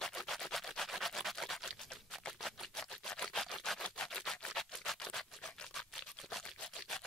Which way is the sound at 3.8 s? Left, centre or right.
Centre.